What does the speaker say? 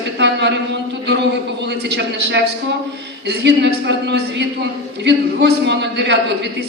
Капітального ремонту дороги по вулиці Чернишевського згідно експертного звіту від 8.09.